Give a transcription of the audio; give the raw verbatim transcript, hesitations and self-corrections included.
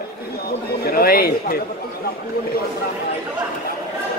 ជ្រុយ។